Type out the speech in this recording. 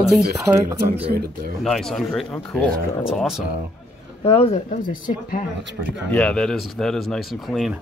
15, it's ungraded though. Nice, ungraded. Oh, cool. Yeah. That's awesome. Wow. Well, that was a sick pack. Looks pretty cool. Yeah, that is nice and clean.